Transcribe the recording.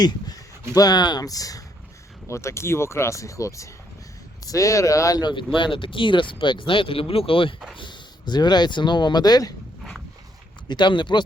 Бамс! Отакі окраси, хлопці. Це реально від мене такий респект. Знаєте, люблю, коли з'являється нова модель, і там не просто.